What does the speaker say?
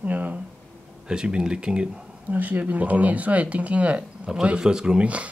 Yeah. Has she been licking it? No, she has been licking it. So I thinking that after the first grooming?